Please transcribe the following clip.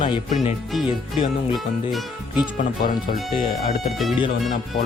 நான் எப்படி நெட்டி எப்படி வந்து உங்களுக்கு வந்து ரீச் பண்ண போகிறேன்னு சொல்லிட்டு அடுத்தடுத்த வீடியோவில் வந்து நான் போடலாம்.